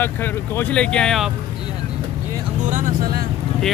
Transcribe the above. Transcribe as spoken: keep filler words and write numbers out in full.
खरगोश लेके आए आप? जी हाँ जी, ये अंगूरा नस्ल है।